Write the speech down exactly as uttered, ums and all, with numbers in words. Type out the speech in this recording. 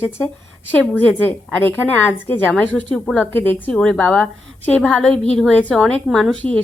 এসেছে সে বুঝেছে। আর এখানে আজকে জামাই ষষ্ঠী উপলক্ষে দেখছি, ওরে বাবা, সেই ভালোই ভিড় হয়েছে, অনেক মানুষই।